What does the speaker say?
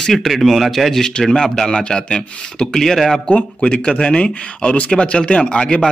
उसी ट्रेड में होना चाहिए जिस ट्रेड में आप डालना चाहते हैं। तो क्लियर है आपको, कोई दिक्कत है नहीं। और उसके बाद चलते हैं अब आगे बात।